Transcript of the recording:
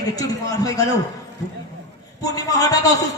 চুরমার হয়ে গেল। পূর্ণিমা হঠাৎ অসুস্থ।